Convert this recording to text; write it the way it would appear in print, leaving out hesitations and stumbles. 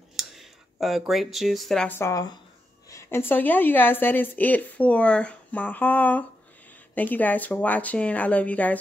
grape juice that I saw. And so yeah, you guys, that is it for my haul. Thank you guys for watching. I love you guys.